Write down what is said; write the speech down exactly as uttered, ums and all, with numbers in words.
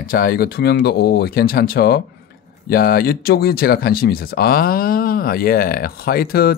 자, 이거 투명도 오, 괜찮죠? 야, 이쪽이 제가 관심이 있었어. 아, 예. White.